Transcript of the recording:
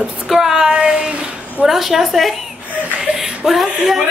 Subscribe. What else y'all say? What else y'all